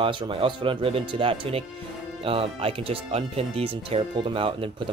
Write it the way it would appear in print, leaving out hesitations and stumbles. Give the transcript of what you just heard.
Or my Ostfrilant ribbon to that tunic, I can just unpin these and tear, pull them out, and then put them